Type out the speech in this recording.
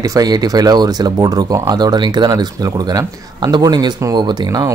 85 85ல ஒரு சில போர்டு இருக்கும். அதோட லிங்க் தான் நான் டிஸ்கிரிப்ஷனில் கொடுக்குறேன். அந்த போர்டு நீங்கள் யூஸ் பண்ணும்போது பார்த்தீங்கன்னா.